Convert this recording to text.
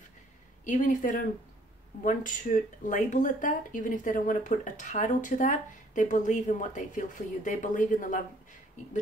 Even if they don't want to label it that, even if they don't want to put a title to that, they believe in what they feel for you. They believe in the love, the